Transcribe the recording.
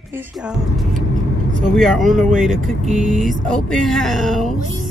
Peace, y'all. So we are on the way to Cookie's open house.